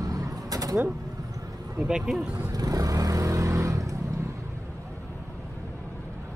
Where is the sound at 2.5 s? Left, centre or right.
Right.